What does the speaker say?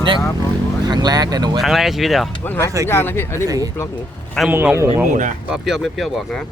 เนี่ยครั้งแรกเลยหนู ครั้งแรกในชีวิตเลยเหรอ มันหากินยากนะพี่ อันนี้หมูลองหมู ไอ้มึงลองหมูลองหมู ก็เปรี้ยวไม่เปรี้ยวบอกนะ